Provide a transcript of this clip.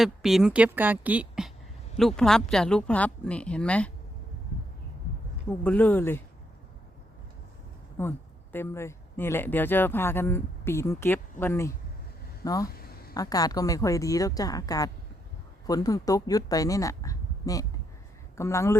ปีนเก็บกากิ ลูกพลับจ้ะลูกพลับนี่เห็นไหม ลูกเบ้อเร่อเลย นู่นเต็มเลย นี่แหละ เดี๋ยวจะพากันปีนเก็บวันนี้ เนาะอากาศก็ไม่ค่อยดีแล้วจ้ะอากาศ ฝนเพิ่งตกหยุดไปนี่น่ะ นี่ กำลัง